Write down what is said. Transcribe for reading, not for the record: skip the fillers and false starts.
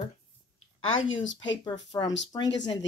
I use paper from Spring is in the